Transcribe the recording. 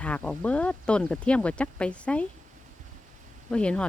ถากออกเบิดต้นกระเทียมก็จักไปไส บ่เห็นฮอด